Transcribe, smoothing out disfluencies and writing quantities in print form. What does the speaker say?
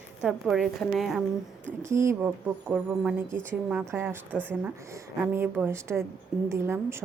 তারপর এখানে আমি কি বক বক করবো, মানে কিছুই মাথায় আসতেছে না। আমি এই ভয়েসটা দিলাম।